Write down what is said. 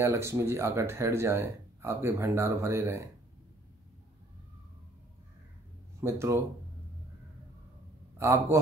लक्ष्मी जी आकर ठहर जाएं, आपके भंडार भरे रहें। मित्रों, आपको।